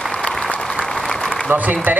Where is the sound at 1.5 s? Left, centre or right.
Right.